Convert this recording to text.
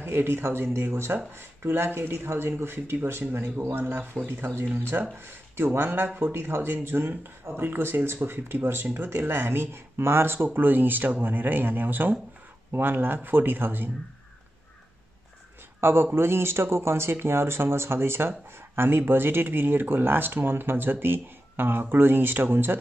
80,000 दिएको छ। 2,80,000को 50% भनेको 1,40,000 हुन्छ। त्यो 1,40,000 जुन अप्रिलको सेल्सको 50% हो, त्यसलाई हामी मार्चको क्लोजिङ स्टक भनेर यहाँ ल्याउँछौँ, 1,40,000। अब क्लोजिङ स्टकको कन्सेप्ट यहाँहरूसँग छँदैछ। हामी बजेटेड पिरियडको लास्ट मन्थमा जति क्लोजिङ स्टक हुन्छ।